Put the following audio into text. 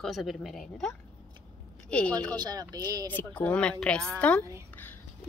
Cosa per merenda. E qualcosa da bere, siccome è presto,